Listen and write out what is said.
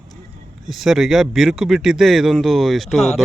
Sir, ಈಗ ಬಿರುಕು ಬಿಟ್ಟಿದ್ದೇ ಇದೊಂದು ಎಷ್ಟು.